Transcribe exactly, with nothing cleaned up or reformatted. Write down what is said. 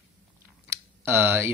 Uh,